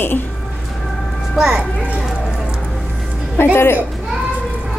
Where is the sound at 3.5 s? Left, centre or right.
Left.